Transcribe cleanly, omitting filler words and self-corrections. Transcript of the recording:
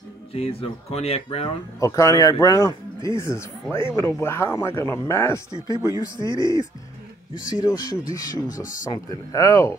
Jeans of cognac brown. Oh, cognac brown? These is flavor though, but how am I gonna match these people? You see these? You see those shoes? These shoes are something else.